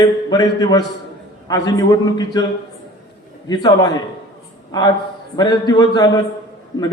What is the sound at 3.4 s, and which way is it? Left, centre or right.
Speech, centre.